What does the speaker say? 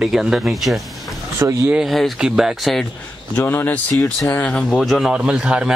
के अंदर नीचे। सो ये है इसकी बैक साइड। जो उन्होंने सीट्स हैं वो जो नॉर्मल थार में।